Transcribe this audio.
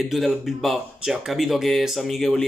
E due dal Bilbao. Cioè, ho capito che sono amichevoli.